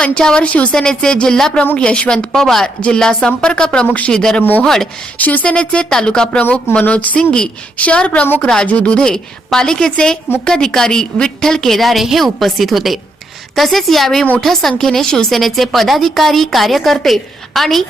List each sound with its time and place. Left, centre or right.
0.0 s a woman's voice: centre
2.8 s a woman's voice: centre
5.1 s a woman's voice: left; by 6.4 s centre
6.8 s a woman's voice: left
7.2 s a woman's voice: centre
9.0 s a woman's voice: centre
15.3 s a woman's voice: centre